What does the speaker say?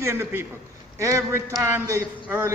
The people. Every time they early.